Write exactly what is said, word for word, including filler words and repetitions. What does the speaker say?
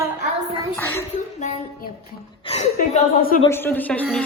Al sen şunu tut, ben yapayım. Peki asansör başına düşer şimdi.